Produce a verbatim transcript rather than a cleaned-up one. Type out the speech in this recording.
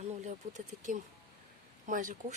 Магнолія буде таким майже.